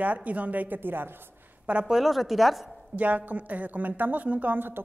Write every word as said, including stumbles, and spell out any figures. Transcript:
Y dónde hay que tirarlos. Para poderlos retirar, ya eh, comentamos, nunca vamos a tocar.